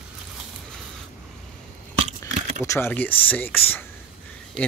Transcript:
We'll try to get 6 in.